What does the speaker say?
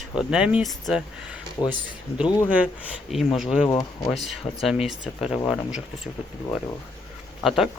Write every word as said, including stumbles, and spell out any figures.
Одне місце, ось друге, і, можливо, ось оце місце переваримо. Вже хтось його тут підварював. А так.